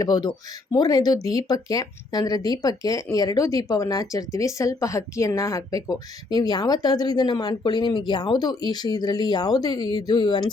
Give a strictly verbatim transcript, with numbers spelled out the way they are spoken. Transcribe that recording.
ಹೇಳ್ಬೋದು. ಮೂರನೇದು ದೀಪಕ್ಕೆ, ಅಂದರೆ ದೀಪಕ್ಕೆ ಎರಡೂ ದೀಪವನ್ನು ಹಚ್ಚಿರ್ತೀವಿ, ಸ್ವಲ್ಪ ಅಕ್ಕಿಯನ್ನು ಹಾಕಬೇಕು. ನೀವು ಯಾವತ್ತಾದರೂ ಇದನ್ನು ಮಾಡ್ಕೊಳ್ಳಿ, ನಿಮಗೆ ಯಾವುದು ಈ ಇದರಲ್ಲಿ ಯಾವುದು ಇದು ಅನ್ಸ್.